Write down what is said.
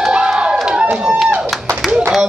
Thank you.